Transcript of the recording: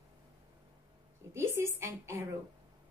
Okay, this is an arrow.